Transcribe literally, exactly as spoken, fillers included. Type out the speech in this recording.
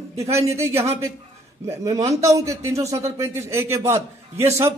दिखाई नहीं देते। यहाँ पे मैं, मैं मानता हूँ कि तीन सौ सत्तर पैंतीस ए के बाद ये सब।